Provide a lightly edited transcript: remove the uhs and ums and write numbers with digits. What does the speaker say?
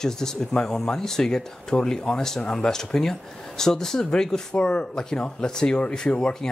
This with my own money, so you get totally honest and unbiased opinion. So this is very good for, like, you know, let's say if you're working.